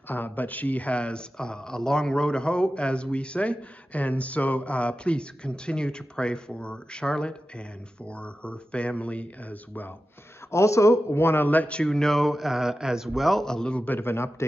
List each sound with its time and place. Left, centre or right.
0.1 s speech: left
10.5 s speech: left
11.1 s a man's voice: left
11.4 s a man's voice: left
11.7 s speech: centre
13.5 s a man's voice: centre
13.8 s a man's voice: left